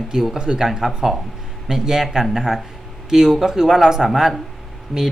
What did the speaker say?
Guild ก็คือการ craft ของไม่แยกกันนะคะ กิลก็คือว่าเราสามารถมี